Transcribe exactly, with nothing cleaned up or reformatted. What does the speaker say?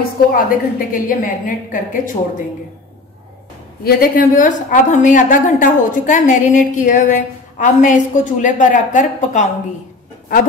इसको आधे घंटे के लिए मैरिनेट करके छोड़ देंगे। ये देखें व्यूअर्स, अब हमें आधा घंटा हो चुका है मैरिनेट किए हुए। अब मैं इसको चूल्हे पर रखकर पकाऊंगी। अब।